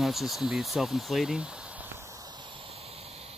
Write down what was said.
Now it's just going to be self-inflating.